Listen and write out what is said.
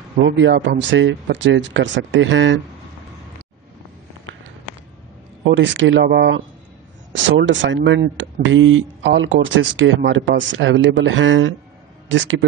वो भी आप हमसे परचेज कर सकते हैं। और इसके अलावा सोल्ड असाइनमेंट भी ऑल कोर्सेज़ के हमारे पास अवेलेबल हैं, जिसकी।